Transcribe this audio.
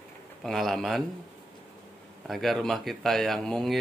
Pengalaman agar rumah kita yang mungil.